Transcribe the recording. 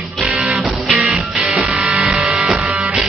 (no speech)